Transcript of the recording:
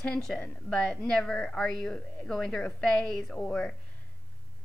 Attention, but never are you going through a phase or.